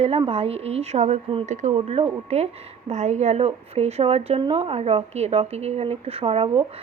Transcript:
এলাম। ভাই এই সবে ঘুম থেকে উঠলো, উঠে ভাই গেল ফ্রেশ হওয়ার জন্য। আর রকিকে এখানে একটু সরাবো।